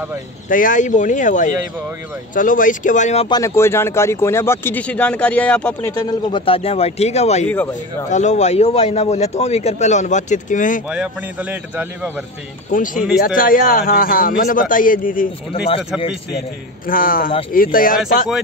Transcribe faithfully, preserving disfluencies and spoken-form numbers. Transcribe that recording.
भाई। तो यही बोनी है भाई। यही होगी भाई। चलो भाई इसके बारे में आपने कोई जानकारी को नहीं, बाकी जिसी जानकारी है आप अपने चैनल पर बता दें भाई, ठीक है भाई? ठीक है भाई। चलो भाई, ओ भाई ना बोले तो भी कर पहलवान बातचीत की मैं भाई अपनी तो लेट चाली बा भर्ती। कौन सी थी? अच्छा या हाँ हाँ मैंने बताइए दी थी। उन्नीस तो छब्बीस थी। हाँ ये तो यार कोई।